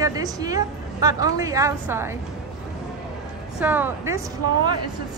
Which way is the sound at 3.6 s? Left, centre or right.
Centre.